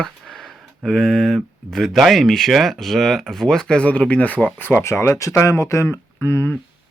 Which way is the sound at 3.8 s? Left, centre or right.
Left.